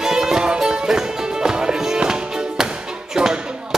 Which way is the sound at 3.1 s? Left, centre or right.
Centre.